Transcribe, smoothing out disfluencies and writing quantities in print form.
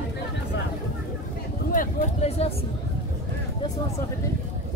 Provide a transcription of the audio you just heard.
Um é 2, 3 é 5. Esse é uma só.